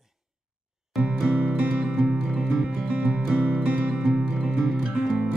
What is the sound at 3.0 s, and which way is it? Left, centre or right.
Music, centre.